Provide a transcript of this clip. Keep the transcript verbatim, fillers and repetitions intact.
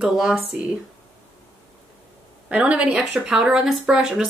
Glossy. I don't have any extra powder on this brush. I'm just